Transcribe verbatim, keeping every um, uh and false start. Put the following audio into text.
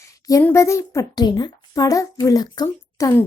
என்பதை பற்றின பட விளக்கம் தந்தார்.